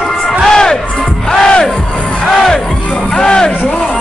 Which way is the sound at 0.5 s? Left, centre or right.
Centre.